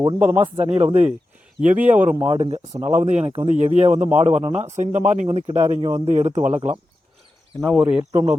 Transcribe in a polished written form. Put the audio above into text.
9 மாதம் சனியில் வந்து ஹெவியாக ஒரு மாடுங்க. ஸோ நல்லா வந்து எனக்கு வந்து ஹெவியாக வந்து மாடு வரணும்னா ஸோ இந்த மாதிரி நீங்கள் வந்து கிடாரிங்க வந்து எடுத்து வளர்க்கலாம். ஏன்னா ஒரு 8 9